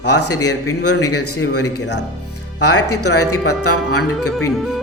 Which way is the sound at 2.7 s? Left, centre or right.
Left.